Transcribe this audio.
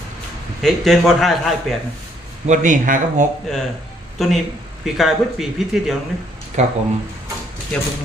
เฮ้ยเจนบอท้ายท้ายแปดนะ งวดนี้5กับ6 เออตัวนี้ปีกายเบิดปีพิษที่เดียวนี่ ครับผม เดี๋ยวผม